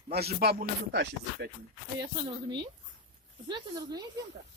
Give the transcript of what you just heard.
Нас же бабу не затащить за 5 минут. А я що, не розумію? Що, я це не розумію, жінка?